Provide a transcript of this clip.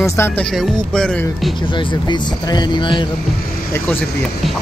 Nonostante c'è Uber, qui ci sono i servizi, treni, e così via.